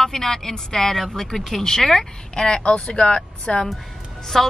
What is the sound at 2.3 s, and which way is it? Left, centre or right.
A woman's voice, left.